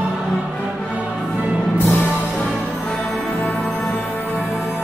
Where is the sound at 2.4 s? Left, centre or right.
Centre.